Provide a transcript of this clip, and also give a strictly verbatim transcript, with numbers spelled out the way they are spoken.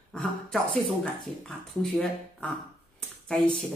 啊，找这种感觉啊，同学啊，在一起的。